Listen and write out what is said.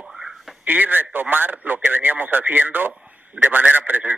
y retomar lo que veníamos haciendo de manera presencial.